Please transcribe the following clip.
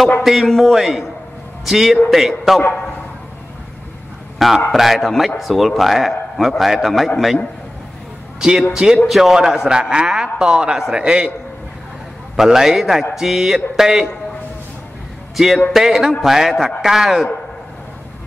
ទុក្ខទី1 ជាតិទុក្ខ។ អប្រែថាម៉េច? ស្រួលប្រែមើល ប្រែថាម៉េចមិញ? ជាតិ ជាតិចដាក់ស្រៈអា តដាក់ស្រៈអេ បល័យថាជាតិ។ ជាតិហ្នឹងប្រែថាកើត។